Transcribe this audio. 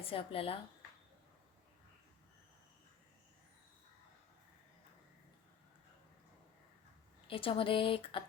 आपल्याला. याच्यामध्ये एक.